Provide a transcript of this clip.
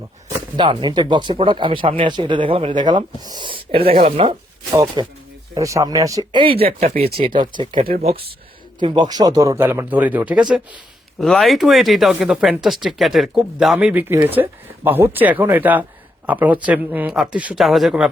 ডান, intact বক্সের product. আমি সামনে আসি, এটা দেখালাম, এটা দেখালাম, এটা দেখালাম না, ওকে, এটা সামনে আসি। এই যে একটা পেয়েছি, এটা হচ্ছে ক্যাটের বক্স। তুমি বক্স ধরো তাহলে, মানে ধরে দিও, ঠিক আছে? লাইট ওয়েট, এটাও কিন্তু ফ্যান্টাস্টিক ক্যাটের, খুব দামি বিক্রি হয়েছে বা হচ্ছে এখন। এটা আপনার হচ্ছে 3800 4000 কমে।